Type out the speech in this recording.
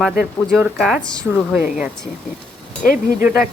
আমাদের পুজোর কাজ শুরু হয়ে গেছে। এই ভিডিওটা।